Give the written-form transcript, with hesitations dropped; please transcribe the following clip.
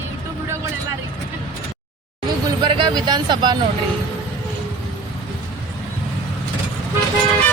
YouTube ವಿಡಿಯೋಗಳೆಲ್ಲ ರೀ. ಇದು ಗುಲ್ಬರ್ಗ ವಿಧಾನಸಭಾ ನೋಡ್ರಿ.